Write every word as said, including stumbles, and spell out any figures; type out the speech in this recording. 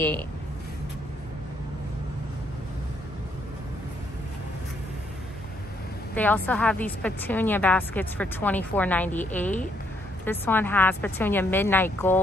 They also have these petunia baskets for twenty-four ninety-eight. This one has petunia midnight gold.